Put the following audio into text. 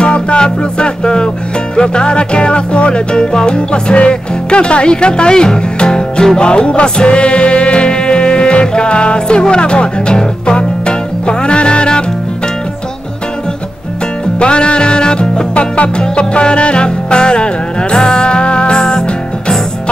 Voltar pro sertão, plantar aquela folha de uva-uva seca. Canta aí, canta aí! De uva-uva seca. Segura agora. Parará, parará, parará, parará.